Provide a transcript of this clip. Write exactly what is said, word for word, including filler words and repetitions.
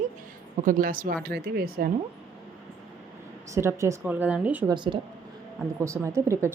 ఒక glass water అయితే వేసాను. సిరప్ చేసుకోవాలి కదండి, షుగర్ సిరప్, అందుకోసం అయితే ప్రిపేర్.